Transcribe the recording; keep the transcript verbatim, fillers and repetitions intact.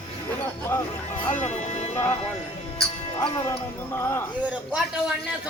ஆளடா ஆளடா. இவர் போட்ட உடனே.